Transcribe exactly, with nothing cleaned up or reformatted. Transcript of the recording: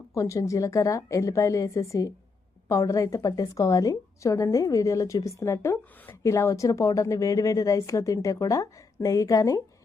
కొంచెం జీలకర్ర, ఎల్లిపాయలు వేసేసి పౌడర్ అయితే పట్టేసుకోవాలి. చూడండి, వీడియోలో చూపిస్తున్నట్టు ఇలా వచ్చిన పౌడర్ని వేడి వేడి రైస్లో తింటే కూడా నెయ్యి కానీ.